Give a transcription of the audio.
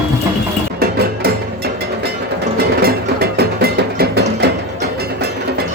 (no speech)